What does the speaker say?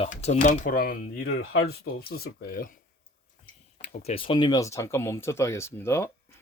전당포라는 일을 할 수도 없었을 거예요. 오케이, 손님이 와서 잠깐 멈췄다 하겠습니다.